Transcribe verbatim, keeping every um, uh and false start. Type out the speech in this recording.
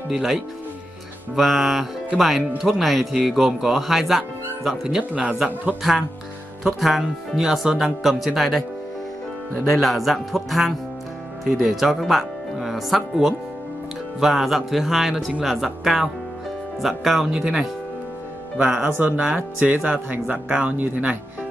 Đi lấy. Và cái bài thuốc này thì gồm có hai dạng. Dạng thứ nhất là dạng thuốc thang. Thuốc thang như A Sơn đang cầm trên tay đây. Đây là dạng thuốc thang thì để cho các bạn à, sắc uống. Và dạng thứ hai nó chính là dạng cao. Dạng cao như thế này. Và A Sơn đã chế ra thành dạng cao như thế này.